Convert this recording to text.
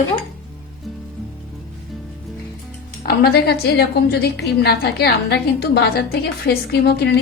আপনাদের কাছে এরকম যদি ক্রিম না থাকে, আমরা কিন্তু বাজার থেকে ফ্রেশ ক্রিমও কিনে।